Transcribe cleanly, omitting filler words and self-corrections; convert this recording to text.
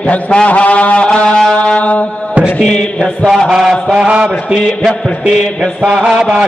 स्वाहा पृष्ठीभ्यः स्वाहा स्वाहा पृष्ठीभ्यः पृष्ठीभ्यः स्वाहा।